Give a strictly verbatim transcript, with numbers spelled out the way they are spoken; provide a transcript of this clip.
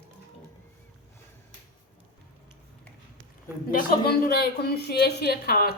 দেখো বন্ধুরা, এখন শুয়ে শুয়ে খাওয়া।